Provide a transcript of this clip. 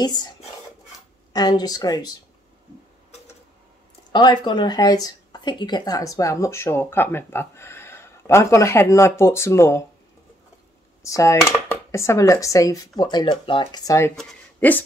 And your screws. I've gone ahead, I think you get that as well, I'm not sure, can't remember. But I've gone ahead and I've bought some more. So let's have a look, see what they look like. So this